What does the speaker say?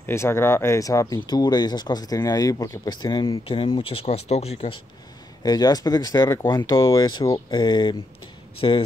Esa pintura y esas cosas que tienen ahí, porque pues tienen muchas cosas tóxicas. Ya después de que ustedes recojan todo eso, se